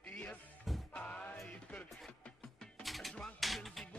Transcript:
Yes, I Krk.